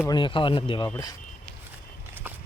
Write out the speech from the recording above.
પણ એ ખાવા નથી દેવા આપણે.